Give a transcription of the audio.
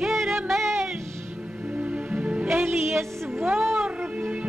Մեր, էլի ես որբ։